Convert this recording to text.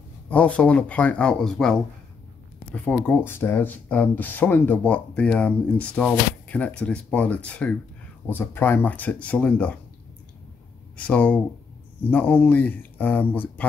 I also want to point out as well, before I go upstairs, the cylinder what the installer connected this boiler to was a Primatic cylinder. So not only was it